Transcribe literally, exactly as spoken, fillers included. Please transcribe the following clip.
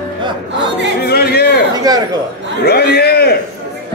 She's right here. You gotta go. Right here.